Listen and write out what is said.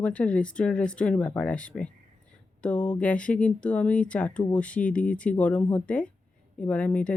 একটা restaurant restaurant ব্যাপার আসবে। তো গ্যাসে কিন্তু আমি চাটু বসিয়ে দিয়েছি গরম হতে। এবার আমি এটা